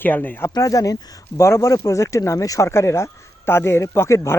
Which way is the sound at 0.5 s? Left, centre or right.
Left.